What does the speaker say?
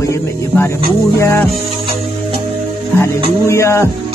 You make your body move, yeah. Hallelujah.